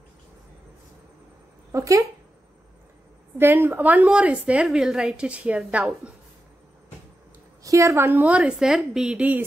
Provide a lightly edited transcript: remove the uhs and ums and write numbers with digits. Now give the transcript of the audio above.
Okay. Then one more is there, we'll write it here down. Here one more is there, BD.